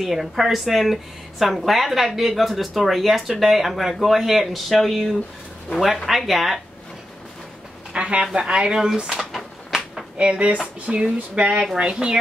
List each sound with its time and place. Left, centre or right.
0.0 s speech: centre
7.9 s speech: right
9.1 s a sound: centre
10.1 s speech: right